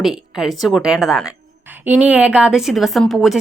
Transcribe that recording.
കഴിച്ചു കൂട്ടേണ്ടതാണ്. ഇനി ഏകാദശി ദിവസം പൂജ.